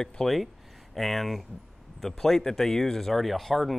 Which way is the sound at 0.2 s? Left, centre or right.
Centre.